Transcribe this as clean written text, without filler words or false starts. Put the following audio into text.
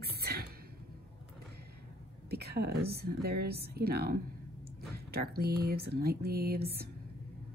Because there's, you know, dark leaves and light leaves.